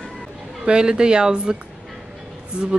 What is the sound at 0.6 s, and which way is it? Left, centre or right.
Speech, centre.